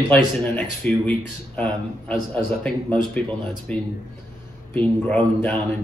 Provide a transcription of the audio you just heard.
Place in the next few weeks. As I think most people know, it's been grown down in